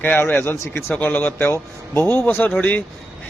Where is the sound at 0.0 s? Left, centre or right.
Left.